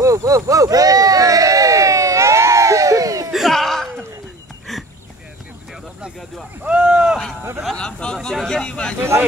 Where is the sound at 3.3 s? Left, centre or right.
Centre.